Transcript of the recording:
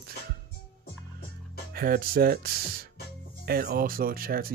Headsets and also Chatzy